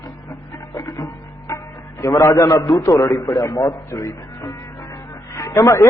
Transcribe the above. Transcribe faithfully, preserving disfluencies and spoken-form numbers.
યમરાજાના દૂતો રડી પડ્યા મોત જોઈને. એમાં.